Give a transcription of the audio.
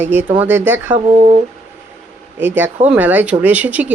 গিয়ে তোমাদের দেখাবো। এই দেখো মেলায় চলে এসেছি।